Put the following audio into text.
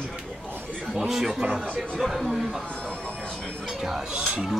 この塩辛さ。じゃあ汁。